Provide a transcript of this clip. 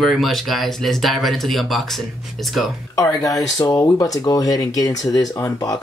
Very much, guys. Let's dive right into the unboxing. Let's go. Alright guys, so we about to go ahead and get into this unboxing.